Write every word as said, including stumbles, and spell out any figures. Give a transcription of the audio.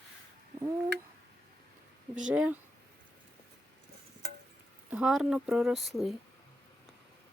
О, вже гарно проросли.